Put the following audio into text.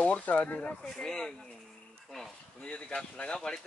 ওর চা নিয়ে রাখো। তুমি শোনো, তুমি যদি গাছ লাগাও বাড়িতে।